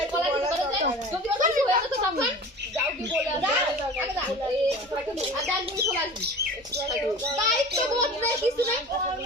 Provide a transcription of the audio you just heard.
যদি ও কিছু হয়ে যেত তখন যাও কি বলে আর ব্যাগ নিয়ে চলে আসবি। বাড়িতে রোদ নেই, কিছু নেই।